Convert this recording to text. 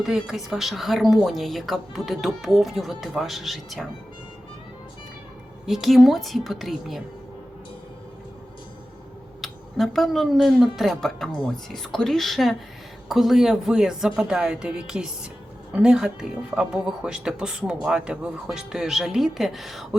Буде якась ваша гармонія, яка буде доповнювати ваше життя. Які емоції потрібні? Напевно, не треба емоцій. Скоріше, коли ви западаєте в якийсь негатив, або ви хочете посумувати, або ви хочете жаліти,